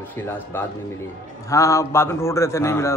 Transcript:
उसकी लाश बाद में मिली। हाँ, बाद में ढूंढ रहे थे, नहीं मिला।